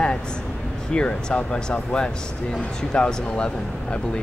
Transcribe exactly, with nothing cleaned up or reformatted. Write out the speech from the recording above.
Here at South by Southwest in two thousand eleven, I believe.